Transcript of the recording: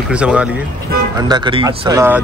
फिर से मंगा लिए अंडा करी, सलाद।